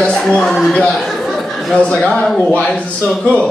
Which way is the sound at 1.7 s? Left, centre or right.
Centre.